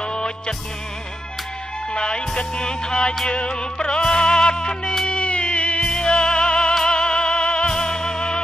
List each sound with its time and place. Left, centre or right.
0.0 s music: left
2.0 s music: left
5.9 s music: left
7.7 s music: left